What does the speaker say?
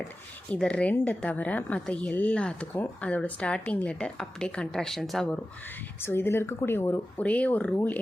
இதை ரெண்டை தவிர மற்ற எல்லாத்துக்கும் அதோட ஸ்டார்டிங் லெட்டர் அப்படியே கன்ட்ராக்ஷன்ஸாக வரும். ஸோ இதில் இருக்கக்கூடிய ஒரே ஒரு ரூல்.